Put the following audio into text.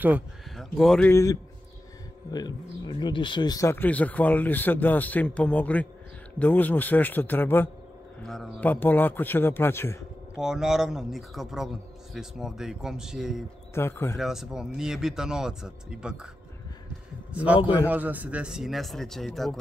Gori, ljudi su istakli i zahvalili se da ste im pomogli da uzmu sve što treba, Naravno. pa polako će da plaćaju. Pa naravno, nikakav problem. Svi smo ovde i komšije i Tako je. treba se pomoći. Nije bitan novac sad, ipak svakome može da se desi i nesreća i tako.